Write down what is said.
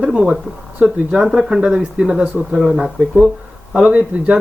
30. So ತ್ರಿಜ್ಯಾಂತರ ಖಂಡದ ವಿಸ್ತೀರ್ಣದ ಸೂತ್ರಗಳನ್ನು ಹಾಕಬೇಕು. ಆವಾಗ ಈ ತ್ರಿಜ್ಯಾಂತರ.